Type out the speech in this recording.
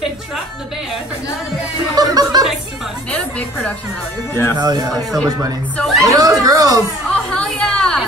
They trapped the bear. The next one. They had a big production value. Yeah. Hell yeah. So much money. So Look at those girls. Oh, hell yeah.